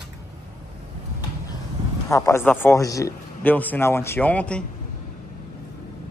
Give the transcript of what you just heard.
Rapaz da Ford deu um sinal anteontem.